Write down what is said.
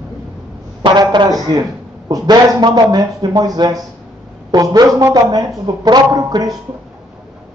Para trazer os 10 mandamentos de Moisés, os 2 mandamentos do próprio Cristo.